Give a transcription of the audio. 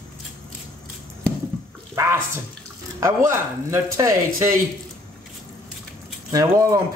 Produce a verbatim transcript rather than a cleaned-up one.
Bastard. A one, no T T. Now while I'm